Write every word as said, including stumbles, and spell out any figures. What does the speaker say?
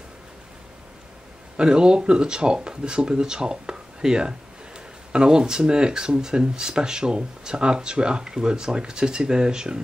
And it'll open at the top. This will be the top here. And I want to make something special to add to it afterwards, like a titivation.